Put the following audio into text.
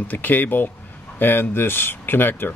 The cable and this connector.